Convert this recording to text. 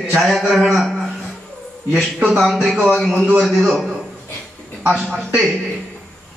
ಛಾಯಾಗ್ರಹಣ ಎಷ್ಟು ತಾಂತ್ರಿಕವಾಗಿ ಮುಂದುವರೆದಿದೋ ಅಷ್ಟೇ.